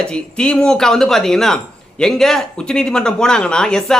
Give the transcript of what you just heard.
திமுக வந்து பாத்தீங்கன்னா எங்க உச்சநீதிமன்றம் போனாங்கன்னா எஸ்.